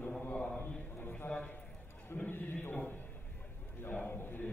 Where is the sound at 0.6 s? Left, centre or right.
Left.